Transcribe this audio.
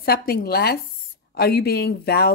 Accepting less? Are you being valued?